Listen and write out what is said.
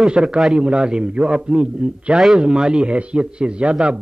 सरकारी मुलाजिम जो अपनी जायज़ माली हैसियत से ज़्यादा।